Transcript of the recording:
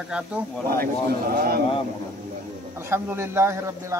Wabarakatuh. Waalaikumsalam. Alhamdulillahirabbil.